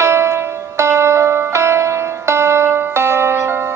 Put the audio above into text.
(no speech)